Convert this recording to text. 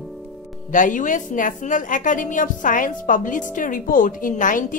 The US National Academy of Science published a report in